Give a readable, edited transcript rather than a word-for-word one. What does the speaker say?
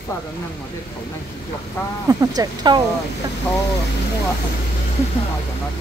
Chạy thâu. Thâu mua.